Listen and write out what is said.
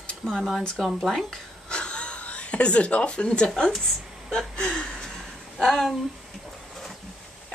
My mind's gone blank, as it often does.